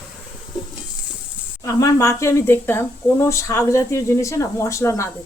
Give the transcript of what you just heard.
আমার মাকে আমি দেখতাম কোনো শাক জাতীয় জিনিসে না মশলা না দিত।